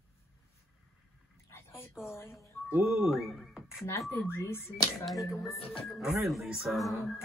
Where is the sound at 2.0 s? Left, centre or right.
Centre.